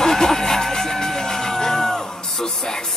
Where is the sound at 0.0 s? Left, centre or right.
Centre.